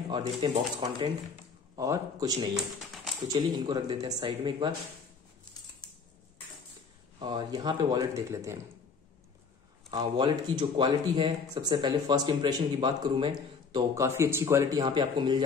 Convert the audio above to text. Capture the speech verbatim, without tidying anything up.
और देखते हैं बॉक्स कंटेंट, और कुछ नहीं है। तो चलिए इनको रख देते हैं साइड में एक बार, और यहाँ पे वॉलेट देख लेते हैं। वॉलेट की जो क्वालिटी है, सबसे पहले फर्स्ट इंप्रेशन की बात करूँ मैं तो काफ़ी अच्छी क्वालिटी यहाँ पे आपको मिल जाती।